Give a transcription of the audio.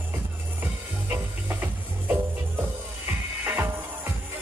(no speech)